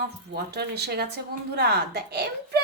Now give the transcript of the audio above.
Of water এসে গেছে বন্ধুরা, the.